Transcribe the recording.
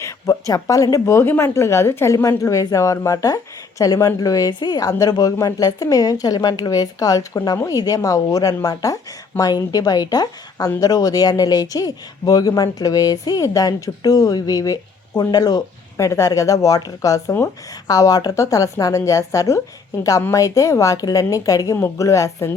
చెప్పాలంటే భోగి మంటలు కాదు, చలిమంటలు వేసామన్నమాట. చలిమంటలు వేసి అందరూ భోగి మంటలు వేస్తే మేమేం చలిమంటలు వేసి కాల్చుకున్నాము. ఇదే మా ఊరు అనమాట. మా ఇంటి బయట అందరూ ఉదయాన్నే లేచి భోగి మంటలు వేసి దాని చుట్టూ ఇవి కుండలు పెడతారు కదా వాటర్ కోసము, ఆ వాటర్తో తలస్నానం చేస్తారు. ఇంకా అమ్మ అయితే వాకిళ్ళన్నీ కడిగి ముగ్గులు వేస్తుంది.